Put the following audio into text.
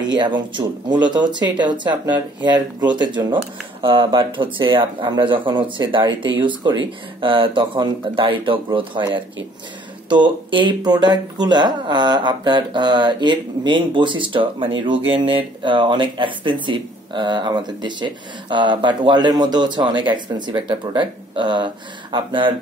এবং চুল। মূলত হচ্ছে এটা হচ্ছে আপনার হেয়ার গ্রোথের জন্য, বাট হচ্ছে আমরা যখন হচ্ছে দাড়িতে ইউজ করি তখন দাড়িটাও গ্রোথ হয় আর কি। তো এই প্রোডাক্টগুলা আপনার এর মেইন বৈশিষ্ট্য মানে রোগেনের অনেক এক্সপেন্সিভ আমাদের দেশে, বাট ওয়ার্ল্ডের মধ্যে হচ্ছে অনেক এক্সপেন্সিভ একটা প্রোডাক্ট। আপনার।